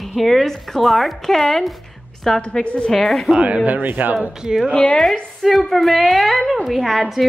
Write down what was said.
Here's Clark Kent. We still have to fix his hair. I am Henry Cavill. So cute. Here's Superman. We had to